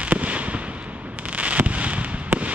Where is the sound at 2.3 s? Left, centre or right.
Right.